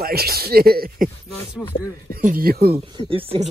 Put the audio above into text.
Like shit. No, it smells good. Yo, it smells.